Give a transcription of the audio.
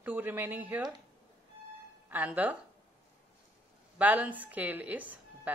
2 remaining here, and the balance scale is